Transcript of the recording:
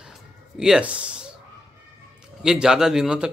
Yes, ये ज़्यादा दिनों तक।